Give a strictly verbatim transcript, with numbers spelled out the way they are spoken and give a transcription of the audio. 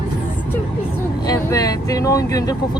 Çok üzüldüm. Evet, Derin on gündür.